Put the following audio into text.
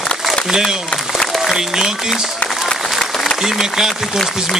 Πλέον Πρινιώτης, είμαι κάτοικος της